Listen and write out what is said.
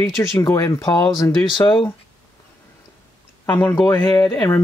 Features, you can go ahead and pause and do so. I'm going to go ahead and